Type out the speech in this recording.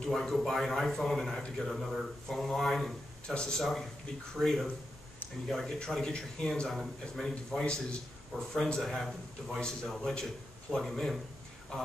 Do I go buy an iPhone and I have to get another phone line and test this out? You have to be creative, and you got to try to get your hands on as many devices or friends that have devices that'll let you plug them in.